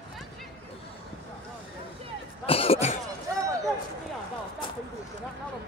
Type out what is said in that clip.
Evo, gdje si mi ja dao, kako idu se na loptu.